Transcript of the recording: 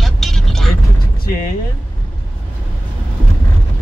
왼쪽 직진.